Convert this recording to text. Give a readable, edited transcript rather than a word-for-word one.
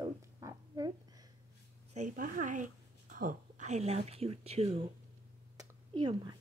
So tired. Say bye. Oh, I love you too. You're my